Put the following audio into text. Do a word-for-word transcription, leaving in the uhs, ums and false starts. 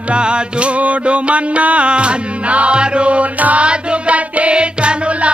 రాజోడు మన్నా. అన్నారు నాదుగతే కనుల.